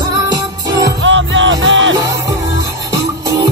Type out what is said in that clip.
엄여민!